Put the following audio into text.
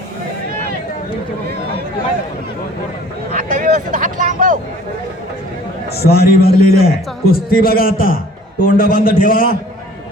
आता व्यवस्थित हात लांबव. स्वारी भरलेली आहे. कुस्ती बघा आता, तोंड बंद ठेवा.